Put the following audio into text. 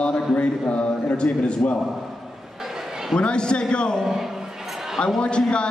Lot of great entertainment as well. When I say go, I want you guys.